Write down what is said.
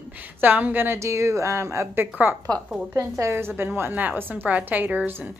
So I'm going to do a big crock pot full of pintos. I've been wanting that with some fried taters and